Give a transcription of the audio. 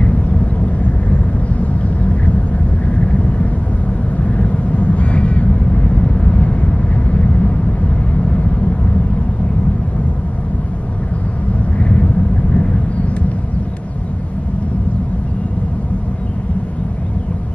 (no speech)